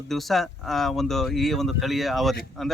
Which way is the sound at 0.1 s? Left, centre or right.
Centre.